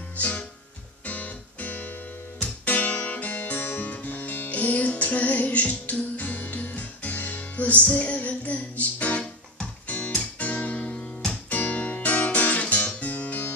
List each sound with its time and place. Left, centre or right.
0.2 s music: left
2.4 s guitar: left
9.8 s music: left